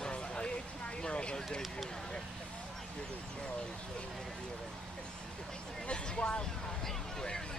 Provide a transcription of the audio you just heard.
Oh, tomorrow's our debut. Here to Cali, so we're going to be at a. This is wild.